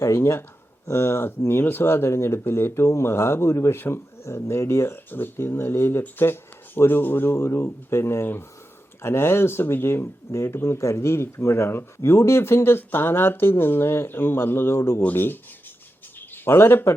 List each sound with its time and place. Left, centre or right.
0.0 s speech: left